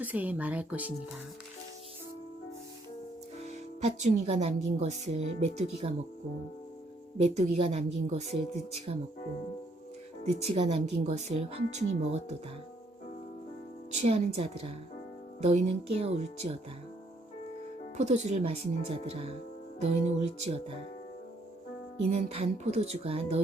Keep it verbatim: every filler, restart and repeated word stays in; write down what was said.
후세에 말할 것이니라. 팥중이가 남긴 것을 메뚜기가 먹고 메뚜기가 남긴 것을 느치가 먹고 느치가 남긴 것을 황충이 먹었도다. 취하는 자들아, 너희는 깨어 울지어다. 포도주를 마시는 자들아, 너희는 울지어다. 이는 단 포도주가 너희